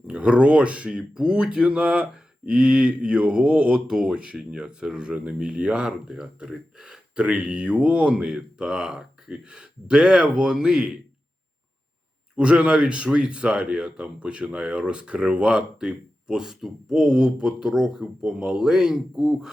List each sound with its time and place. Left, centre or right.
0.1 s speech: right
3.8 s speech: centre
12.4 s speech: centre